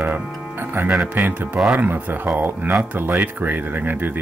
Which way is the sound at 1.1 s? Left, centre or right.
Right.